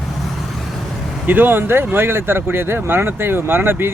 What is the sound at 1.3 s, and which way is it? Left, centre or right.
Speech, right.